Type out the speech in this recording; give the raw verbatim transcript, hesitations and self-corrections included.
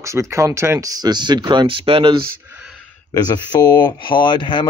With contents, there's Sidchrome spanners, there's a Thor hide hammer.